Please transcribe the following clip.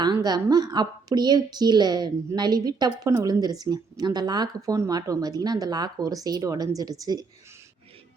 தாங்காமல் அப்படியே கீழே நழுவி டப்புன்னு விழுந்துருச்சுங்க. அந்த லாக்கு ஃபோன் மாட்டுவோம் பார்த்தீங்கன்னா, அந்த லாக்கு ஒரு சைடு உடஞ்சிருச்சு.